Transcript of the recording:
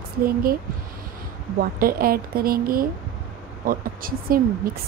लेंगे, water add करेंगे और अच्छे से मिक्स।